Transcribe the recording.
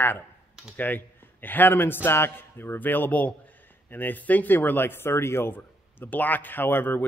Had them, okay? They had them in stock, they were available, and they think they were like 30 over. The block, however,